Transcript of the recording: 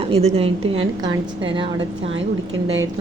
ഇത് കഴിഞ്ഞിട്ട് ഞാൻ കാണിച്ചു തരാം. അവിടെ ചായ കുടിക്കണ്ടായിരുന്നു.